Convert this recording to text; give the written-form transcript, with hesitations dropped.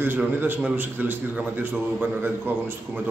Λεωνίδας, μέλος της Εκτελεστικής Γραμματείας του Πανεργατικού Αγωνιστικού.